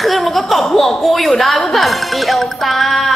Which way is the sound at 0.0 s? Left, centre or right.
Centre.